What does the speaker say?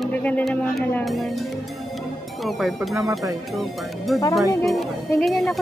Ang gaganda ng mga halaman. 2.5. Pag namatay, 2.5. Goodbye, Parang may ganyan ako.